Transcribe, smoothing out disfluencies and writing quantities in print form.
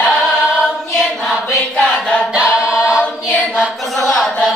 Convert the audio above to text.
Дал мне на быка, да дал мне на козла, да.